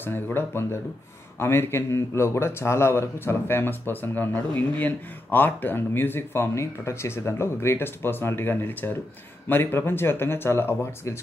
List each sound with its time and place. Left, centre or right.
0.0 s a man's voice: left